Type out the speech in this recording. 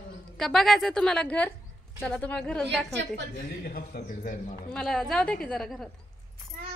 का बघायचं तुम्हाला घर? चला, तुम्हाला घरच दाखवते. मला जाऊ दे की जरा घरात.